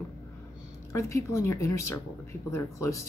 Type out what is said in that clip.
are the people in your inner circle, the people that are close